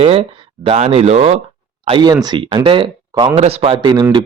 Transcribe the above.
దానిలో ఐఎన్సి అంటే కాంగ్రెస్ పార్టీ నుండి.